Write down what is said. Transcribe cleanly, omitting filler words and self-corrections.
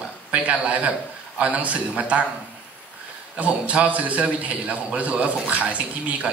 เป็นการไลฟ์แบบเอาหนังสือมาตั้ง แล้วผมชอบซื้อเสื้อวินเทจอยู่แล้วผมก็รู้สึกว่าผมขายสิ่งที่มีก่อน